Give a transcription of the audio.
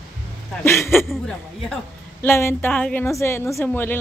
Está bien, pura guayaba. La ventaja que no se muelen.